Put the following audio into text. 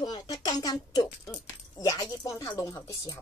他剛剛做牙醫幫他弄好的時候。